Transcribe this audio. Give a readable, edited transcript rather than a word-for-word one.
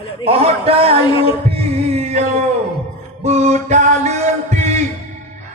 Oh tayue piôh beutaleueng ti.